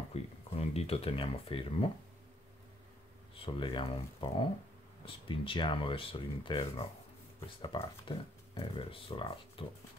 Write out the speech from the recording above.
Qui con un dito teniamo fermo, solleviamo un po', spingiamo verso l'interno questa parte e verso l'alto.